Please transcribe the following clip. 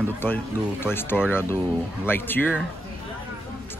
Do Toy Story, do Lightyear.